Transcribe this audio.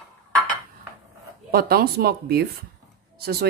Potong smoked beef sesuai.